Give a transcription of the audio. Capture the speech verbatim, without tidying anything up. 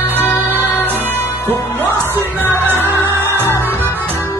Como si nada.